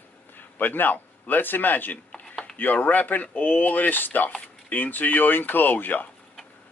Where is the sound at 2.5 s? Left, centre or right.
Left.